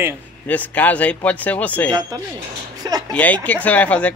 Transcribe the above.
Nesse caso aí pode ser você. Exatamente. E aí o que você vai fazer?